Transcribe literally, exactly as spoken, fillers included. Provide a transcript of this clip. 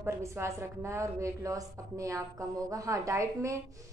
पर विश्वास रखना है और वेट लॉस अपने आप कम होगा। हाँ, डाइट में।